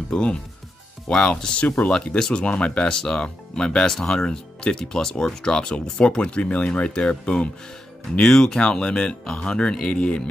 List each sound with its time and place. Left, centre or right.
0.1 s speech: centre
2.4 s speech: left
8.2 s speech: centre